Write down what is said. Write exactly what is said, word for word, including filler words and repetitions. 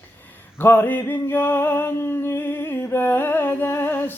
Garibin gönlü bedes.